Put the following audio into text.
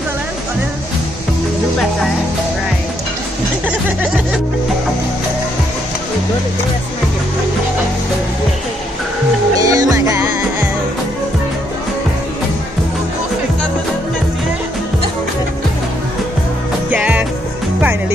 Do better, eh? Right. Oh my God. Yes, finally.